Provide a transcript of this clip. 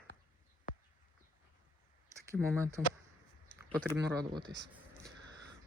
Таким моментом потрібно радуватись.